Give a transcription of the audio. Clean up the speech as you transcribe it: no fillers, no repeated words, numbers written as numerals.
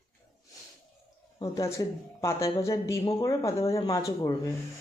ও তো আজকে পাতায় ভাজা ডিমও করবে, পাতা ভাজা মাছও করবে।